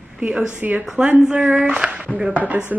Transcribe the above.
The Osea cleanser. I'm gonna put this in